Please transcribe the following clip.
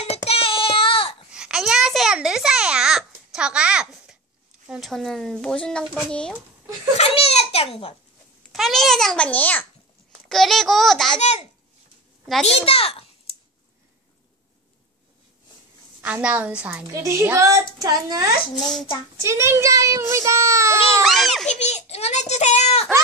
루타예요. 안녕하세요, 루사예요. 저는 무슨 당번이에요? 카밀라 장번. 카밀라 장번이에요. 그리고 나는 리더. 아나운서 아니에요? 그리고 저는 진행자. 진행자입니다. 우리 루사의 TV 응원해주세요.